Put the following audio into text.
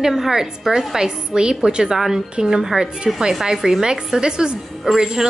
Kingdom Hearts Birth by Sleep, which is on Kingdom Hearts 2.5 Remix. So this was originally